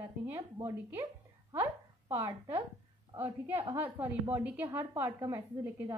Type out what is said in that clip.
जाती हैं बॉडी के हर पार्ट तक, ठीक है, हर सॉरी बॉडी के हर पार्ट का मैसेज लेके।